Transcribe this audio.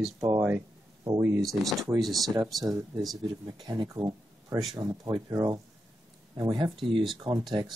Is by, well, we use these tweezers set up so that there's a bit of mechanical pressure on the polypyrrole, and we have to use contacts